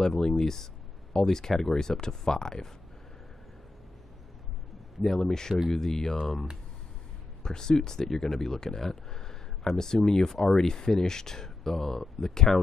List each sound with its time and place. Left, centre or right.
0.0 s speech: centre
5.0 s speech: centre
7.4 s speech: left
8.8 s a sound: centre
10.0 s speech: left